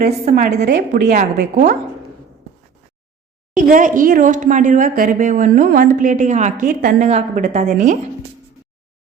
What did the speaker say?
Press ಮಾಡಿದರೆ ಪುಡಿ ಆಗಬೇಕು. ಈಗ ಈ ರೋಸ್ಟ್ ಮಾಡಿರುವ ಕರಿಬೇವನ್ನು ಒಂದು ಪ್ಲೇಟಿಗೆ ಹಾಕಿ ತಣ್ಣಗೆ ಹಾಕಿಬಿಡ್ತಾ ಇದ್ದೀನಿ.